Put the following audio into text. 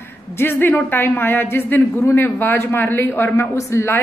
جس دن اوہ ٹائم آیا، جس دن گرو نے آواز مار لئی اور میں اس لائق۔